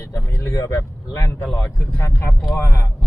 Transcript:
จะมีเรือแบบแล่นตลอดคึกคักครับ เพราะว่า